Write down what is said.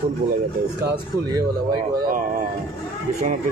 फूल बोला जाता है उसको। काशफूल, ये वाला वाइट वाला। हाँ।